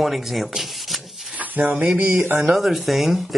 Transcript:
One example. Now maybe another thing.